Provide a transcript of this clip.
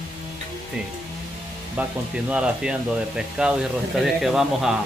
Sí, va a continuar haciendo de pescado y Rosita, así que vamos a